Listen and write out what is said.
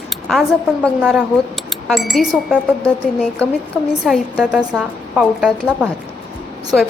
आज आपण बघणार आहोत अगदी सोप्या पद्धतीने कमीत कमी साहित्यात असा पावटातला भात.